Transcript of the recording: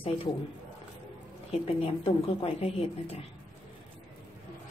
ใส่ถุง เฮ็ดเป็นแหนมต้มคือก้อยเคยเฮ็ดนะจ๊ะ